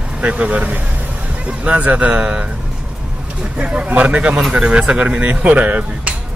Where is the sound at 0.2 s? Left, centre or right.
Right.